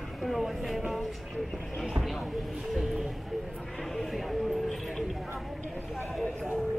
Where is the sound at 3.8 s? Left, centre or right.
Centre.